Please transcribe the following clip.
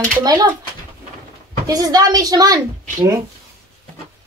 To my love. This is damage naman. Hmm?